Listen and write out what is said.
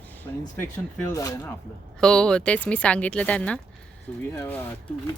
पण inspection fail झालं ना आपलं. हो, तेच मी सांगितलं त्यांना. So we have 2 weeks.